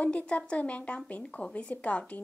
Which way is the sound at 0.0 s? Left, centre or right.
Left.